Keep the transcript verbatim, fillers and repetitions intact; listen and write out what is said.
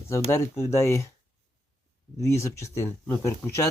За удар відповідає дві запчастини. Ну, переключатель.